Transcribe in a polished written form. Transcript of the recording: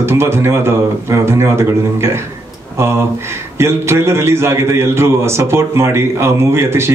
ತುಂಬಾ ಧನ್ಯವಾದಗಳು ನಿಮಗೆ. ಟ್ರೈಲರ್ ರಿಲೀಸ್ ಆಗಿದೆ, ಎಲ್ಲರೂ ಸಪೋರ್ಟ್ ಮಾಡಿ. ಆ ಮೂವಿ ಅತಿ.